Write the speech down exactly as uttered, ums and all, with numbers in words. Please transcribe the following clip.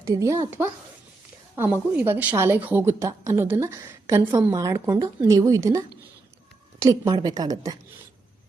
ಬರ್ತಿದೆಯಾ ಅಥವಾ ಆ ಮಗು ಇವಾಗ ಶಾಲೆಗೆ ಹೋಗುತ್ತಾ ಅನ್ನೋದನ್ನು ಕನ್ಫರ್ಮ್ ಮಾಡಿಕೊಂಡು ನೀವು ಇದನ್ನು ಕ್ಲಿಕ್ ಮಾಡಬೇಕಾಗತ್ತೆ.